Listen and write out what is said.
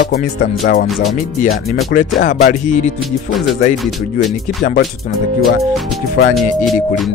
Wako Mr. Mzawa Mzawa Media, nimekuletea habari hii ili tujifunze zaidi, tujue ni kipi ambacho tunatakiwa tukifanye ili kulinda.